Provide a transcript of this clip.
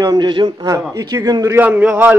Amcacığım. Tamam. 2 gündür yanmıyor. Hala.